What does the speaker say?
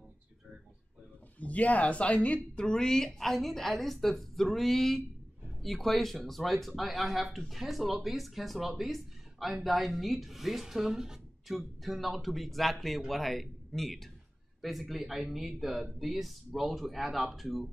Only two variables to play with. Yes, I need three. I need at least the three equations, right? I have to cancel out this, cancel out this, and I need this term to turn out to be exactly what I need. Basically, I need this row to add up to.